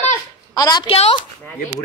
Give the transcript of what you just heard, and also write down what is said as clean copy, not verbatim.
और आप क्या हो? ये।